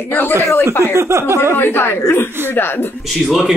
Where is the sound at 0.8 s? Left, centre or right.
Right.